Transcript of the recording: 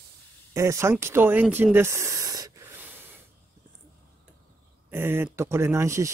3気筒エンジンです。これ何 cc？